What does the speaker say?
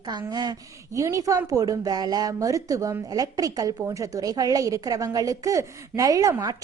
இருக்காங்க. யூனிஃபார்ம் போடும் வேலை, மருத்துவம், எலக்ட்ரிக்கல் போன்ற துறைகள்ல இருக்கிறவங்களுக்கு நல்ல மாற்றம்.